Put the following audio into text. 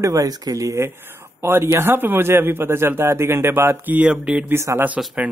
Device के लिए। और यहाँ पे मुझे अभी पता चलता है आधे घंटे बाद कि ये अपडेट भी साला सस्पेंड।